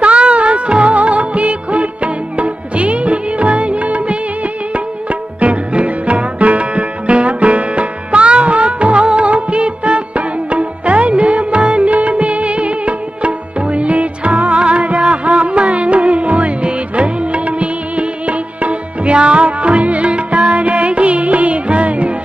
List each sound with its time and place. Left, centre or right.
0.3 s music of bollywood: right
5.4 s music: right